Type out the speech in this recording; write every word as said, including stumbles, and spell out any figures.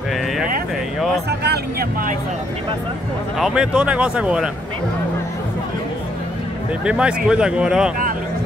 Tem, aqui tem, ó. Não é só galinha mais, ó. Tem bastante coisa. Aumentou o negócio agora. Aumentou. Tem bem mais coisa agora, ó. Galinha.